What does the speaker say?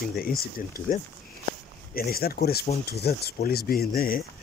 The incident to them. And if that corresponds to that police being there,